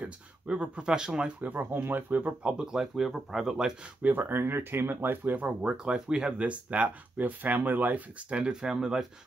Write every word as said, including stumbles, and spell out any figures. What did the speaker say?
We have our professional life, we have our home life, we have our public life, we have our private life, we have our entertainment life, we have our work life, we have this, that, we have family life, extended family life.